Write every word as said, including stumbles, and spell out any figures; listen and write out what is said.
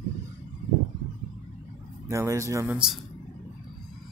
Now, ladies and gentlemen,